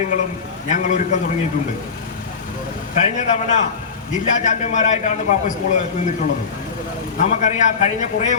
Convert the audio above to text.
ഞങ്ങൾ ഒരുക്കം തുടങ്ങിയിട്ടുണ്ട്. കഴിഞ്ഞ തവണ ജില്ലാ ചാമ്പ്യന്മാരായിട്ടാണ് പാപ്പ സ്കൂള് നിന്നിട്ടുള്ളത്. നമുക്കറിയാം, കഴിഞ്ഞ കുറേ